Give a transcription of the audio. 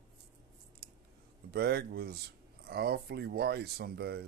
The bag was awfully white some days.